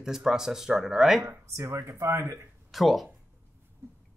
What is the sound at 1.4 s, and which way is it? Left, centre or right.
Speech, right.